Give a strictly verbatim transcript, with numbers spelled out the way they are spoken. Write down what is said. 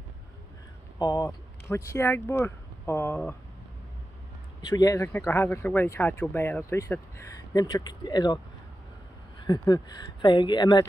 A hogy hívjákból, a... És ugye ezeknek a házaknak van egy hátsó bejárata is, tehát nem csak ez a fejen emelt.